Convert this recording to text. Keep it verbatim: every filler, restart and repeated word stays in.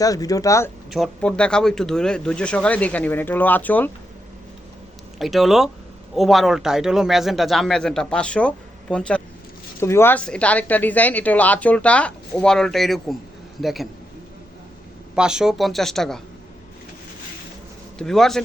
ভিডিওটা ঝটপট দেখাবো, একটু ধৈর্য ধৈর্য সহকারে দেখে নেবেন। এটা হলো আঁচল, এটা হলো ওভারঅলটা, এটা হলো ম্যাজেন্টা, জাম ম্যাজেন্টা, পাঁচশো পঞ্চাশ। তো ভিউয়ার্স, এটা আরেকটা ডিজাইন, এটা হলো আঁচলটা, ওভারঅলটা এরকম দেখেন, পাঁচশো পঞ্চাশ টাকা। তো ভিউয়ার্স।